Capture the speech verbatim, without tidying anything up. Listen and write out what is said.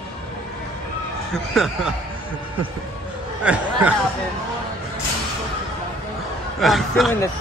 What happened? I'm suing the